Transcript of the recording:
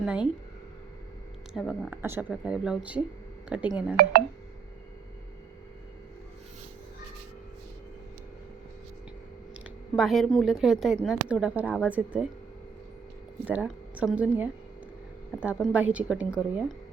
नाही. हे बघा, अशा प्रकारे ब्लाऊजची कटिंग येणार आहे. बाहेर मुलं खेळत आहेत ना, थोडाफार आवाज येतोय, जरा समजून घ्या. आता आपण बाहीची कटिंग करूया.